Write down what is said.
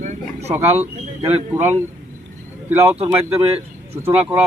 সকাল এখানে কোরআন তিলাওয়াতের মাধ্যমে সূচনা করা।